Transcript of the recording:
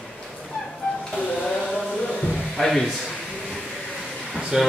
Hej Felix. Så.